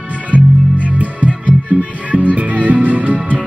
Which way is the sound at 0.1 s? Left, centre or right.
Right.